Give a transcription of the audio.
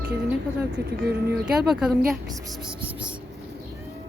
Kedi ne kadar kötü görünüyor. Gel bakalım gel. Pis pis pis pis pis.